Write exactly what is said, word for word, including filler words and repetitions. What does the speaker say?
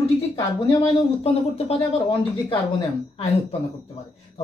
Degree carbonium ion উৎপন্ন করতে পারে, আবার one degree carbonium ion উৎপন্ন করতে পারে।